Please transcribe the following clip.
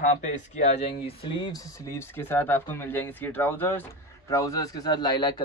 यहाँ पे इसकी आ जाएंगी स्लीव्स, स्लीव्स के साथ आपको मिल जाएंगी इसकी ट्राउजर्स, ट्राउजर्स के साथ लाइलाक।